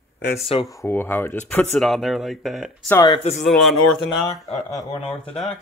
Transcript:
That's so cool how it just puts it on there like that. Sorry if this is a little unorthodox.